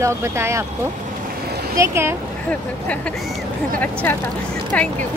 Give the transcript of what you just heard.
Vlog बताया आपको। Take care. अच्छा था, thank you.